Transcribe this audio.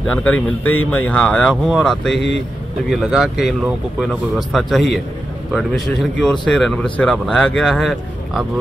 जानकारी मिलते ही मैं यहाँ आया हूँ और आते ही जब ये लगा कि इन लोगों को कोई ना कोई व्यवस्था चाहिए तो एडमिनिस्ट्रेशन की ओर से रैन बसेरा बनाया गया है। अब।